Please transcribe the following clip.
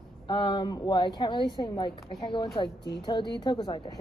Well, I can't really say, like, I can't go into like detail because like.